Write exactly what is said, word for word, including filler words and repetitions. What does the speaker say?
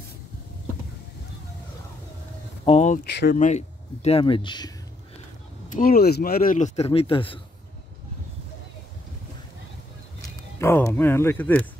All termite damage. Puro desmadre de los termitas. Oh man, look at this.